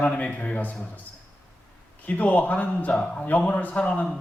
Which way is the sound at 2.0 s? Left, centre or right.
Left.